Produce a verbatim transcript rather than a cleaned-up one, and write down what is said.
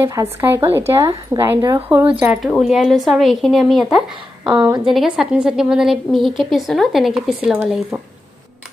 ভাজ খাই গ'ল। এতিয়া গ্ৰাইণ্ডাৰৰ সৰু জাৰটো উলিয়াই লৈছোঁ আৰু এইখিনি আমি এটা যেনেকৈ চাটনি চাটনি বনালে মিহিকৈ পিছোঁ ন, তেনেকৈ পিচি ল'ব লাগিব।